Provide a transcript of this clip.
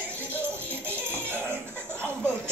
How about